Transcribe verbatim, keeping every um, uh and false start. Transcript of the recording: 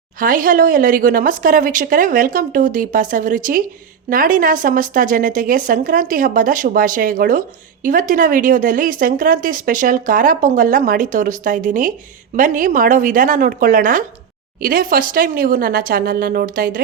Hi hello ಎಲ್ಲರಿಗೂ ನಮಸ್ಕಾರ ವೀಕ್ಷಕರೇ, welcome to Deepa Saviruchi. ನಾಡಿನ ಸಮಸ್ತ ಜನತೆಗೆ ಸಂಕ್ರಾಂತಿ ಹಬ್ಬದ ಶುಭಾಶಯಗಳು. ಇವತ್ತಿನ ವಿಡಿಯೋದಲ್ಲಿ ಸಂಕ್ರಾಂತಿ ಸ್ಪೆಷಲ್ ಖಾರ ಪೊಂಗಲ್ನ ಮಾಡಿ ತೋರಿಸ್ತಾ ಇದ್ದೀನಿ. ಬನ್ನಿ, ಮಾಡೋ ವಿಧಾನ ನೋಡ್ಕೊಳ್ಳೋಣ. ಇದೇ ಫಸ್ಟ್ ಟೈಮ್ ನೀವು ನನ್ನ ಚಾನಲ್ನ ನೋಡ್ತಾ ಇದ್ರೆ.